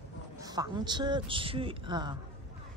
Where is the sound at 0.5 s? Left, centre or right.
Centre.